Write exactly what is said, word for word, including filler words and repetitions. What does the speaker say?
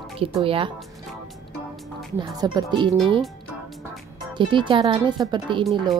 gitu ya. Nah, seperti ini. Jadi caranya seperti ini loh.